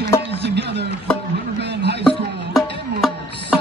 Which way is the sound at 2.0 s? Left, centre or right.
Centre.